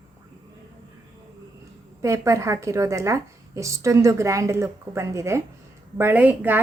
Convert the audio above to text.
Paper ಹಾಕಿರೋದೆಲ್ಲ ಎಷ್ಟೊಂದು grand look ಬಂದಿದೆ. ಬಳೆ.